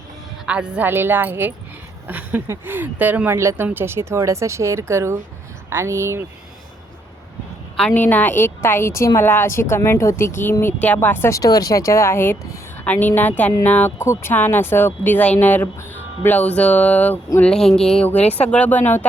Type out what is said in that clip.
आज झालेलं आहे. तर म्हटलं तुमच्याशी थोडंसं शेअर करू. आणि आणि ना एक ताईची मला अशी कमेंट होती की मी त्या 62 वर्षाच्या आहेत आणि ना त्यांना खूप छान असं डिझायनर ब्लाऊज, लेहंगे वगैरे सगळं बनवता.